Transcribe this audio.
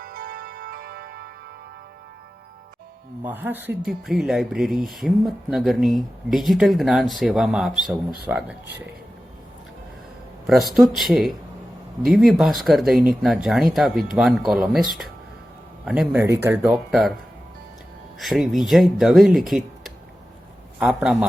મહાસિદ્ધિ free library હિંમતનગરની digital જ્ઞાન સેવામાં આપ સૌનું સ્વાગત છે. પ્રસ્તુત છે દિવ્ય ભાસ્કર દૈનિકના જાણીતા વિદ્વાન કોલમિસ્ટ અને મેડિકલ ડૉક્ટર શ્રી વિજય દવે લિખિત આપણા.